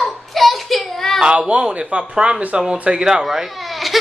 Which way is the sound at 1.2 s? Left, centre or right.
Right.